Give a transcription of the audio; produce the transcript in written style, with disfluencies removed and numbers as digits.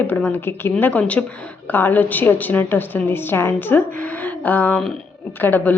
ఇప్పుడు మనకి కింద కొంచెం కాళ్ళు వచ్చినట్టు వస్తుంది స్టాండ్స్. ఇక్కడ.